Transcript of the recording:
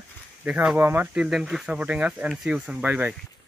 দেখা হ'ব আমাৰ। Till then keep supporting us and see you soon, bye bye.